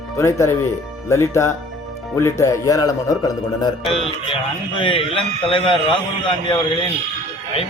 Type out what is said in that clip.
துணைத் தலைவி லலிதா உள்ளிட்ட ஏராளமானோர் கலந்து கொண்டனர். அன்பு இளம் தலைவர் ராகுல் காந்தி அவர்களின்.